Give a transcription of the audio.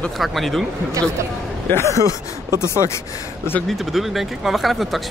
Dat ga ik maar niet doen. Dat is ook... Ja, what the fuck. Dat is ook niet de bedoeling, denk ik. Maar we gaan even een taxi.